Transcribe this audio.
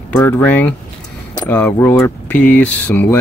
Bird ring, ruler piece, some